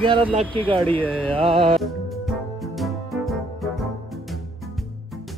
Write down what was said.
11 लाख की गाड़ी है यार।